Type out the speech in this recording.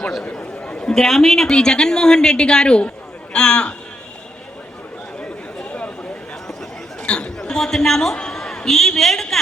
గ్రామీణ శ్రీ జగన్మోహన్ రెడ్డి గారు పోతున్నాము. ఈ వేడుక.